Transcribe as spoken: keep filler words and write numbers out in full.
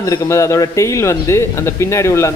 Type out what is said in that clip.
இருக்கும்போது அதோட டெய்ல் வந்து அந்த பின்னாடி உள்ள.